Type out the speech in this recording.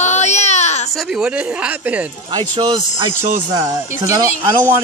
Oh yeah. Sebby, what did happen? I chose that because I don't want.